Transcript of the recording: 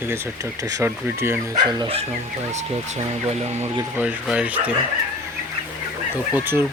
থেকে ছোট্ট একটা শর্ট ভিডিও নিয়ে চলে আসলাম। তো আজকে হচ্ছে আমার ব্রয়লার মুরগির বয়স 22 দিন। তো প্রচুর।